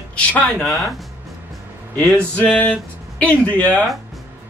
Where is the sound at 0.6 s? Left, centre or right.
Centre.